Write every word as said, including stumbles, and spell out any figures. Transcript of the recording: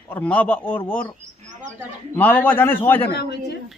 ওর মা বা ওর ওর মা বাবা জানে, সবাই জানে।